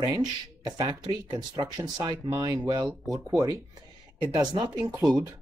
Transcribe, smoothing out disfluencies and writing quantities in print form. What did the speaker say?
Ranch, a factory, construction site, mine, well, or quarry. It does not include